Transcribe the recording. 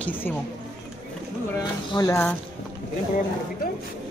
Riquísimo. Hola. ¿Quieren probar un poquito?